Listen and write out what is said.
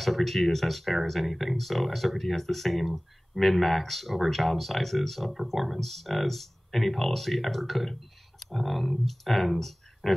SRPT is as fair as anything. So SRPT has the same min-max over job sizes of performance as any policy ever could. And